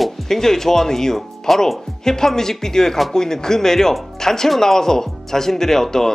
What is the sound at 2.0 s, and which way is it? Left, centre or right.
Speech, centre.